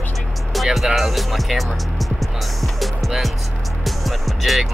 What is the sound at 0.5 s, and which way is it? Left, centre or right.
Speech, centre.